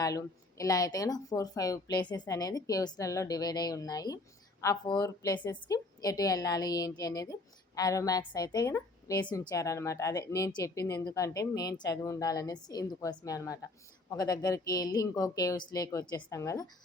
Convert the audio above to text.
ఇలా అయితే కనుక 4-5 ప్లేసెస్ అనేది కేవ్స్లలో డివైడ్ అయి ఉన్నాయి. ఆ 4 ప్లేసెస్కి ఎటు వెళ్ళాలి ఏంటి అనేది యారోమాక్స్ అయితే కనుక వేసి ఉంచారనమాట. అదే నేను చెప్పింది ఎందుకంటే మెయిన్ చదివి ఉండాలనేసి ఇందుకోసమే అనమాట. ఒక దగ్గరికి వెళ్ళి ఇంకో కేవ్స్లోకి వచ్చేస్తాం కదా.